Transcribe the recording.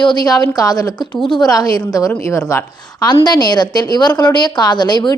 ஜோதிகாவின் காதலுக்கு தூதுவராக இருந்தவரும் இவர்தான். அந்த நேரத்தில் இவர்களுடைய காதலை